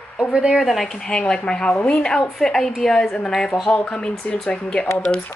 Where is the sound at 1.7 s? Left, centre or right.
Left.